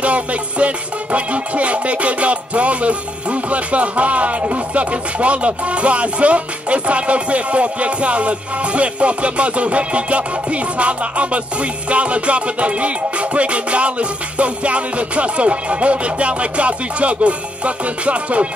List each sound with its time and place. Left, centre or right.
0.0 s music: right